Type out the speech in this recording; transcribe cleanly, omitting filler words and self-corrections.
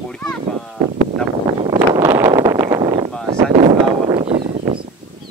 Uli khulima nabukhu, uli khulima sunflower. Yes.